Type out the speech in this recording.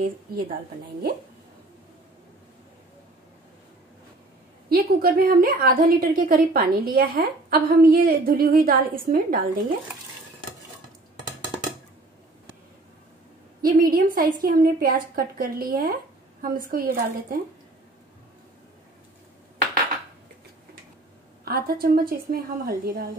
ये दाल बनाएंगे। ये कुकर में हमने आधा लीटर के करीब पानी लिया है। अब हम ये धुली हुई दाल इसमें डाल देंगे। ये मीडियम साइज की हमने प्याज कट कर ली है, हम इसको ये डाल देते हैं। आधा चम्मच इसमें हम हल्दी डाल